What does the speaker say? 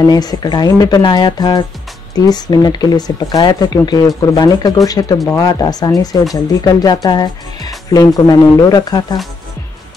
मैंने इसे कढ़ाई में बनाया था, 30 मिनट के लिए इसे पकाया था क्योंकि कुर्बानी का गोश्त है तो बहुत आसानी से और जल्दी गल जाता है। फ्लेम को मैंने लो रखा था।